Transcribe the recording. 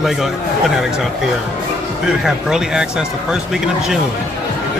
Lego fanatics out there. We have early access the first weekend of June.